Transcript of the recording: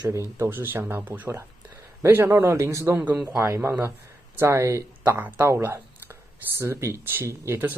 水平都是相当不错的。没想到呢，林诗栋跟蒯曼呢，在打到了10比7，也就是。